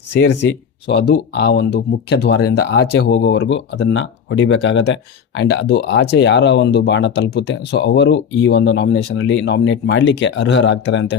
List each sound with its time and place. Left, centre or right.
0.9 s speech: left